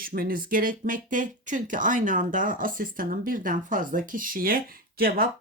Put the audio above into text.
Düşmeniz gerekmekte. Çünkü aynı anda asistanın birden fazla kişiye cevap